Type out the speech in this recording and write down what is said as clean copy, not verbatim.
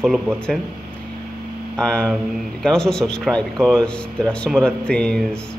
Follow button, and you can also subscribe because there are some other things.